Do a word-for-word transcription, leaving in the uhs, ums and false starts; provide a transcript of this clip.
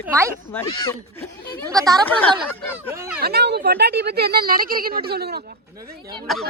Mic உங்க தரப்புல சொல்லு அண்ணா. உங்க பொண்டாட்டியை பத்தி என்ன நினைக்கிறீங்கன்னு மட்டும் சொல்லுங்க.